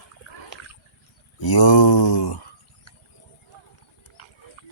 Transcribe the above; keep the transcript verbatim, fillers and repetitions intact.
Yo.